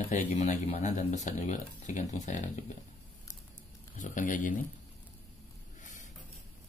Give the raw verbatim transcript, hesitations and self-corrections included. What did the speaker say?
Kayak gimana-gimana dan besar juga tergantung saya juga. Masukkan kayak gini.